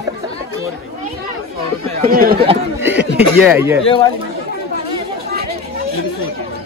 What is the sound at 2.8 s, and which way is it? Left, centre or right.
Chuckle, centre.